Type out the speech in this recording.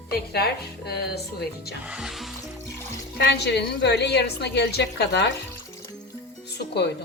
Tekrar su vereceğim. Tencerenin böyle yarısına gelecek kadar su koydum.